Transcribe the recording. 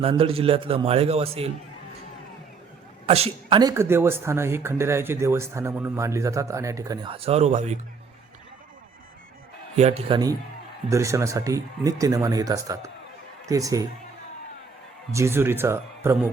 नांदेड जिल्ह्यातलं माळेगाव असेल, अशी अनेक देवस्थानं ही खंडेरायाची देवस्थानं म्हणून मानली जातात आणि या ठिकाणी हजारो भाविक या ठिकाणी दर्शनासाठी नित्यनियमाने येत असतात. तेच हे जेजुरीचा प्रमुख.